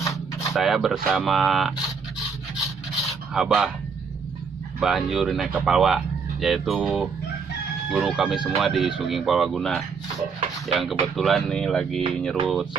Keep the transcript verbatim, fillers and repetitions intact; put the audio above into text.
Saya bersama Abah Banjur Kapalwa, yaitu guru kami semua di Sungging Palwaguna, yang kebetulan nih lagi nyerut.